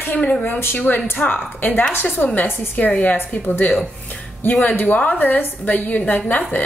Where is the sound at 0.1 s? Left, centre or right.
Left.